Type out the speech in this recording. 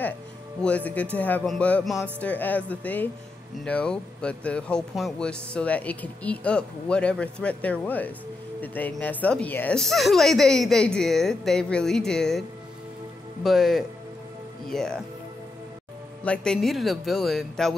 Was it good to have a mud monster as the thing? No, but the whole point was so that it could eat up whatever threat there was. Did they mess up? Yes. Like, they did. They really did. But, yeah. Like, they needed a villain that